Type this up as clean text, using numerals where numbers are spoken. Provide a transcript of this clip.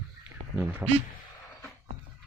นี่ครับ